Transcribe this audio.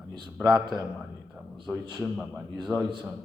Ani z bratem, ani tam z ojczymem, ani z ojcem.